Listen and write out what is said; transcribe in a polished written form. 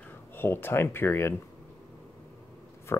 Whole time period for